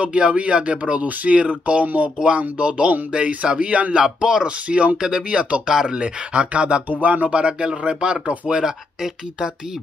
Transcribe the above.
Lo que había que producir, cómo, cuándo, dónde, y sabían la porción que debía tocarle a cada cubano para que el reparto fuera equitativo.